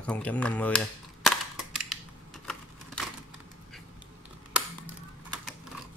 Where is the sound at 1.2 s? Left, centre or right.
Centre.